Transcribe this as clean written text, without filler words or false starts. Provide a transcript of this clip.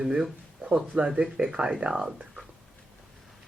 Kodladık ve kayda aldık.